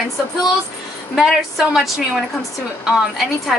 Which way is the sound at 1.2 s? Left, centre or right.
Centre.